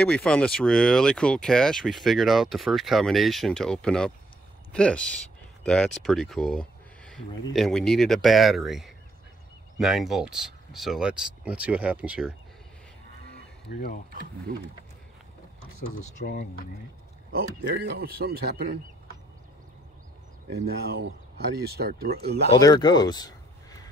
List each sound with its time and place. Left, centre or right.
0.0 s speech: centre
17.3 s speech: right
20.6 s speech: right
22.5 s speech: centre